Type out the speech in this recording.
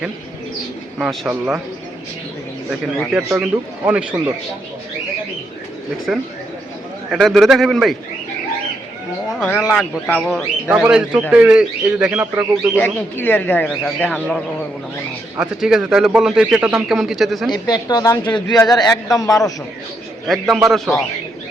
মাশাআল্লাহ, দেখেন এই পেয়ারটাও কিন্তু অনেক সুন্দর, দেখছেন? এটা ধরে দেখাবেন ভাই? মনে হয় না লাগবো, তারপর। তারপরে এই যে চোখটা এই যে দেখেন আপনারা কবুতরগুলো একদম ক্লিয়ার দেখা গেছে, আর দেখান দরকার হইব না মনে হয়। আচ্ছা ঠিক আছে, তাহলে বলেন তো এই পেয়ারটার দাম কেমন কি চাইতেছেন? এই প্যাকটার দাম ছিল 2000, একদম 1200। একদম 1200। হ্যাঁ।